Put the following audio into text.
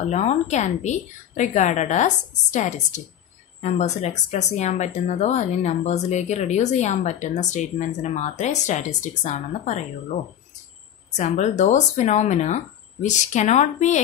Alone can be regarded as statistic. നമ്പേഴ്സിൽ express ചെയ്യാൻ പറ്റുന്നതോ അല്ലെങ്കിൽ നമ്പേഴ്സിലേക്ക് reduce ചെയ്യാൻ പറ്റുന്ന സ്റ്റേറ്റ്മെൻറ്റ്സിന് മാത്രമേ സ്റ്റാറ്റിസ്റ്റിക്സ് ആണെന്ന് പറയുള്ളൂ. Example, those phenomena which cannot be